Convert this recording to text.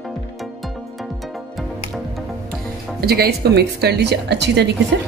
अच्छा गाइस, इसको मिक्स कर लीजिए अच्छी तरीके से।